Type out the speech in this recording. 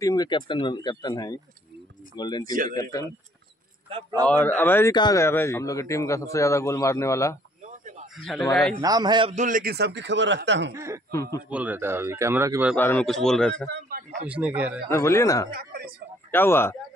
Team के captain है, golden team के कैप्टन। और अभय जी कहाँ गए? अभय जी हम लोग की टीम का सबसे ज्यादा गोल मारने वाला। नाम है अब्दुल, लेकिन सबकी खबर रखता हूँ। बोल रहे थे अभी कैमरा के बारे में कुछ बोल रहे थे। कुछ नहीं कह रहे। नहीं, बोलिए ना, क्या हुआ?